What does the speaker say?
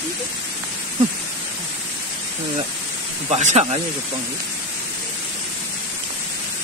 Pasang aja Jepang.